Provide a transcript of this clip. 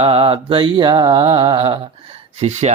దయ్యా. శిష్య.